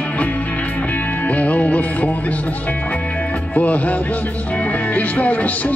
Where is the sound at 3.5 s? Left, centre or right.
Left.